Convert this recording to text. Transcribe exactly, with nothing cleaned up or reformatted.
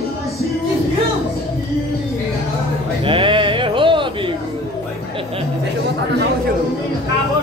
É, errou, amigo. Deixa eu botar na mão, Acabou.